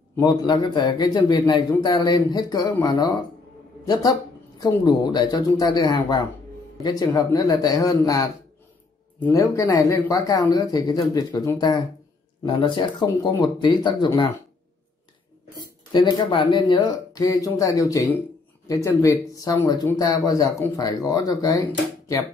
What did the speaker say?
Một là có thể cái chân vịt này chúng ta lên hết cỡ mà nó rất thấp, không đủ để cho chúng ta đưa hàng vào. Cái trường hợp nữa là tệ hơn là nếu cái này lên quá cao nữa thì cái chân vịt của chúng ta là nó sẽ không có một tí tác dụng nào. Thế nên các bạn nên nhớ khi chúng ta điều chỉnh cái chân vịt xong rồi chúng ta bao giờ cũng phải gõ cho cái kẹp.